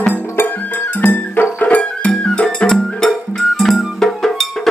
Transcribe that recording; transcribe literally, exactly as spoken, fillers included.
(no speech)